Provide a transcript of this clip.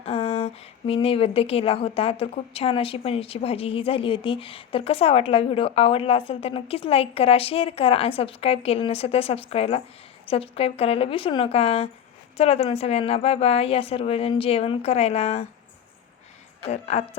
मी नैवेद्य केला होता. तर खूप छान अशी पनीरची भाजी ही झाली होती. तर कसा वाटला व्हिडिओ? आवडला असेल तर नक्कीच लाईक करा, शेअर करा आणि सबस्क्राईब केलं नसेल तर सबस्क्राईब करायला विसरू नका. चला तर मग सगळ्यांना बाय बाय. या सर्वजण जेवण करायला. तर आजचा.